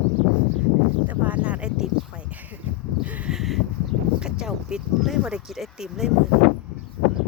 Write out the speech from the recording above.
แต่ว่าร้านไอติมข่อย เขาเจ้าปิดเลยบ่ได้กินไอติมเลยมื้อนี้